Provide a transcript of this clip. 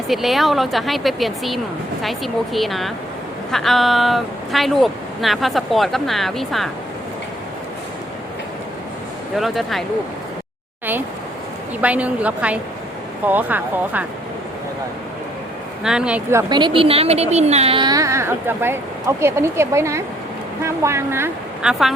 เสร็จแล้วเราจะให้ไปเปลี่ยนซิม ใช้ซิมโอเคนะ ถ่ายรูปหน้าพาสปอร์ตกับหน้าวีซ่า เดี๋ยวเราจะถ่ายรูป ไหน อีกใบหนึ่งอยู่กับใคร ขอค่ะ ขอค่ะ นานไงเกือบไม่ได้บินนะ ไม่ได้บินนะอ่ะเอาจับไว้ เอาเก็บอันนี้เก็บไว้นะ ห้ามวางนะอ่ะฟัง